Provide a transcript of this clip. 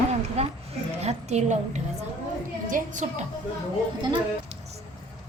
अंगठीला ह्यात तेल लावून ठेवायचं, म्हणजे सुट्टा आता ना.